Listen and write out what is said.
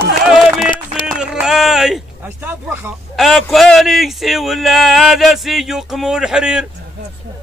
Ami ẓid ṛṛay. Akwan iksi wala ad as-ig uqmu lḥrir.